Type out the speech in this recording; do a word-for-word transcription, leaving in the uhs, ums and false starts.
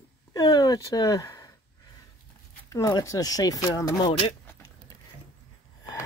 Oh, it's a, well, it's a Schaefer on the motor.